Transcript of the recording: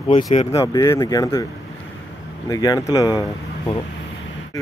போய் சேர்ந்து அப்படியே இந்த கிணத்துல வரும்.